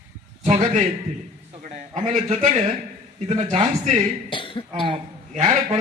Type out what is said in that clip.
ಸೊಗದೆ ಅಂತೀವಿ. ಆಮೇಲೆ ಜೊತೆಗೆ ಇದನ್ನ ಜಾಸ್ತಿ ಯಾರು.